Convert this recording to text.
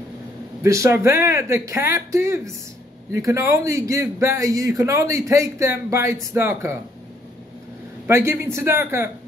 V'shaveh, the captives, you can only give back, you can only take them by tzedakah, by giving tzedakah.